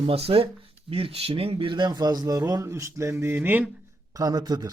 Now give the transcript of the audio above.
Olması bir kişinin birden fazla rol üstlendiğinin kanıtıdır.